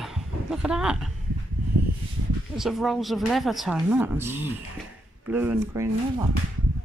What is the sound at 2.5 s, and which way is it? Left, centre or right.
Speech, centre.